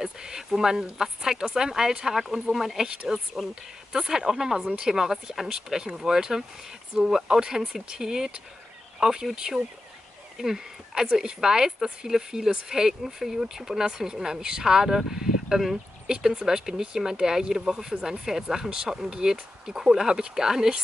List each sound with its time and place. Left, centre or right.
0.0 s speech: centre